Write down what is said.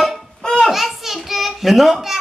Ah. Là, c'est deux. Maintenant,